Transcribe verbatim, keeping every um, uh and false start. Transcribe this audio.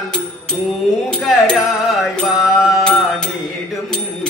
മൂകരായി വാണിടും.